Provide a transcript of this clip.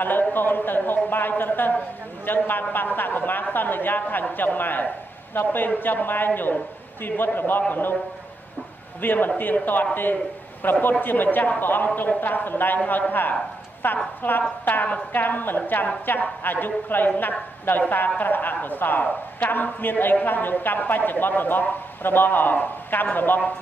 ឥឡូវកូនទៅហូបបាយសិនទៅ។ អញ្ចឹងបានបាសកុមារសន្យាថាចិញ្ចឹមម៉ែ។ ដល់ពេលចិញ្ចឹមម៉ែញោម ជីវិតរបស់មនុស្សវាមិនទៀងទាត់ទេ។ ព្រះពុទ្ធជាម្ចាស់ព្រះអង្គទ្រង់ត្រាស់សម្ដែងហើយថា សត្វស្លាប់តាមកម្មមិនចាំចាស់ អាយុខ្លីណាស់ដោយសារក្រាស់អកុសល។ កម្មមានអីខ្លះញោម? កម្មបច្ចុប្បន្នរបស់កម្មរបស់